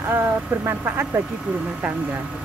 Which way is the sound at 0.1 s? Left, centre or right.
Right.